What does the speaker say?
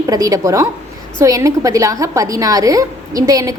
பிரதியிட போகிறோம். ஸோ எண்ணுக்கு பதிலாக 16, இந்த எண்ணுக்கு.